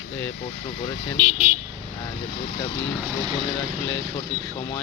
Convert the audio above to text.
প্রশ্ন করেছেন যে ভুট্টা বীজ রোপণের আসলে সঠিক সময়।